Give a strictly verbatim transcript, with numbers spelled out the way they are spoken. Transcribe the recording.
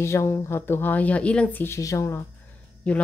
Rong họ tụ họ giờ ít lần chỉ chỉ rong rồi.